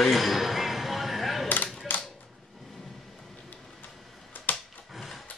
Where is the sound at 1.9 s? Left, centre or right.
Left.